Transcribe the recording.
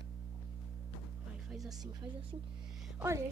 Vai, faz assim, faz assim. Olha.